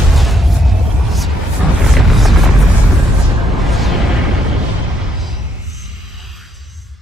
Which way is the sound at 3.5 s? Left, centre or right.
Centre.